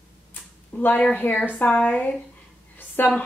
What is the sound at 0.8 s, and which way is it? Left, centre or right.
Speech, left.